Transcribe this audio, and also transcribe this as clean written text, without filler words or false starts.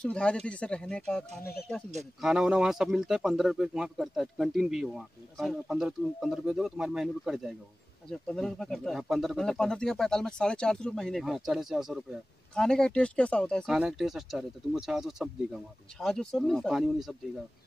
सुविधाएं देती है जैसे रहने का, खाने का, क्या सुविधा देती है? खाना वाना वहाँ सब मिलता है, 15 रुपये वहाँ पे करता है, कंटीन भी है वहाँ पे। खाना 15 रुपये दोगे तुम्हारे महीने पे कट जाएगा वो। अच्छा, 15 रुपये करता है। हाँ, 15 रुपये। मतलब 15 3 45 में 450 रुपये महीने का। हाँ, 450 रुपया। खाने का टेस्ट कैसा होता है सर? खाना का टेस्ट अच्छा रहता है, तुमको छाछ सब देगा वहाँ पे। छाछ सब मिलता है? पानी वानी सब देगा।